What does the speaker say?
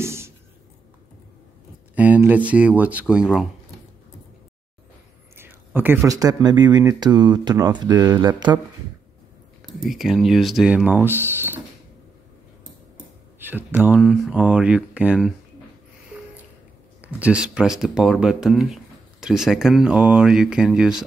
And let's see what's going wrong. Okay, first step, maybe we need to turn off the laptop. We can use the mouse, shut down, or you can just press the power button 3 seconds, or you can use